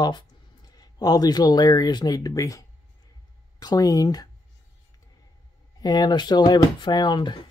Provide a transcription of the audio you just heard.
Off. All these little areas need to be cleaned. And I still haven't found